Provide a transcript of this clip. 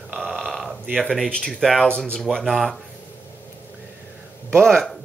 The FNH 2000s and whatnot. But